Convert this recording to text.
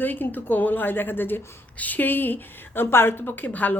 কিন্তু কোমল হয়, দেখা যায় যে সেই পারতপক্ষে ভালো।